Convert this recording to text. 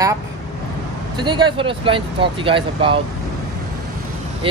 App. Today, guys, what I was planning to talk to you guys about